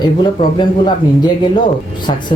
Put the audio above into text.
এগুলো প্রবলেমগুলো আপনি ইন্ডিয়া গেলেও সাকসেস।